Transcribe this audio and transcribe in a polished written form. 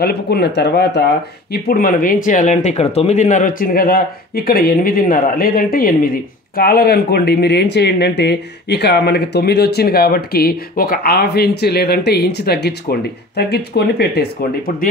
కలుపుకున్న తర్వాత ఇప్పుడు మనం ఏం చేయాలంటే ఇక్కడ 9.5 వచ్చింది కదా, ఇక్కడ 8.5 లేదంటే 8 కాలర్ అనుకోండి. మీరు ఏం చేయండి అంటే ఇక మనకి 9 వచ్చింది కాబట్టి ఒక హాఫ్ ఇంచ్ లేదంటే ఇంచ్ తగ్గించుకోండి, తగ్గించుకొని పెట్టేసుకోండి. ఇప్పుడు.